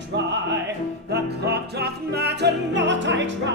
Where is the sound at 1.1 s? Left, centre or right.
Right.